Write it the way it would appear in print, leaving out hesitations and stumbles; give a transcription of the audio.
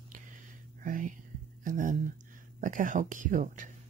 Right? And then look at how cute.